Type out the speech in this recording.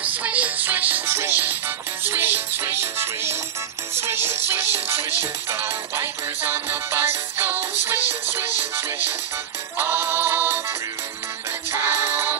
Swish, swish, swish, swish, swish, swish, swish, swish, swish. The wipers on the bus go swish, swish, swish, all through the town.